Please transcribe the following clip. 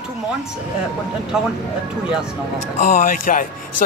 2 months and in town 2 years now. Oh, okay. So.